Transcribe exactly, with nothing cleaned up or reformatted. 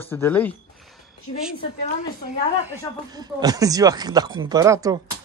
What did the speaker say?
De lei. Și venise pe la noi să o arată și a făcut-o. În ziua când a cumpărat-o.